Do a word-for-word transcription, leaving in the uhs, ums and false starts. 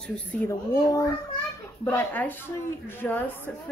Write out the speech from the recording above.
To see the wall, but I actually just